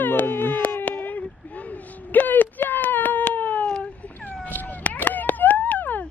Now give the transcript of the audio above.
Good job! Good job!